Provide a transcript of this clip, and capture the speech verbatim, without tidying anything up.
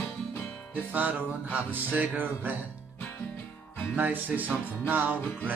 If I don't have a cigarette, I may say something I'll regret.